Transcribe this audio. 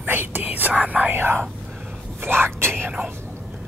Made these on my uh, vlog channel.